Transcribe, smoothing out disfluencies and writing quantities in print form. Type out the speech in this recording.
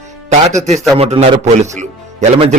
తాట తీస్తామంటున్నారు పోలీసులు. యలమంచిలి.